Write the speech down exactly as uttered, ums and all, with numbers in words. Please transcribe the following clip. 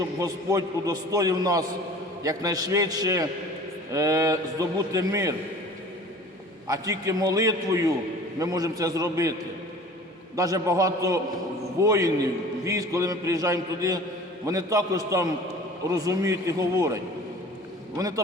Щоб Господь удостоїв нас якнайшвидше е, здобути мир. А тільки молитвою ми можемо це зробити. Навіть багато воїнів, військ, коли ми приїжджаємо туди, вони також там розуміють і говорять. Вони там.